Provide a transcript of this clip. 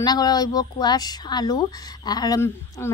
রান্না করা অইব কুয়াশ, আলু আর।